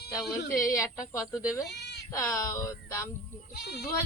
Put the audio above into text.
তা বলছে এই একটা কত দেবে? তা ওর দাম 2000।